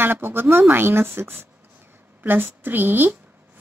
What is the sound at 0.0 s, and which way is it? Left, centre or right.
A woman's voice, right.